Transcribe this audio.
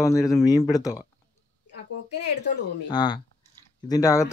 വന്നിരുന്ന് മീൻ പിടുത്തമാണ്. ആ കൊക്കിനെ എടുത്തോണ്ട് പോകും. ആ, ഇതിന്റെ അകത്ത്.